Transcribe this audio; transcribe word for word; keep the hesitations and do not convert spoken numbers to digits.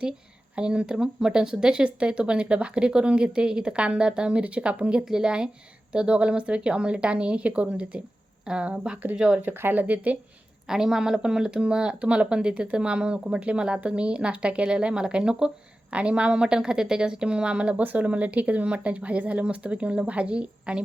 आणि नंतर मग मटणसुद्धा शिजतं आहे. तो पण इकडं भाकरी करून घेते. इथं कांदा तर मिरची कापून घेतलेले आहे. तर दोघाला मस्तपैकी ऑमलेट आणि हे करून देते, भाकरी ज्वारीची खायला देते. आणि मामाला पण म्हणलं तुम तुम्हाला पण देते, तर मामा नको म्हटले, मला आता मी नाश्ता केलेला आहे, मला काही नको. आणि मामा मटण खाते, त्याच्यासाठी मग मामाला बसवलं, म्हणलं ठीक आहे तुम्ही मटणाची भाजी झालं मस्तपैकी, म्हणलं भाजी आणि.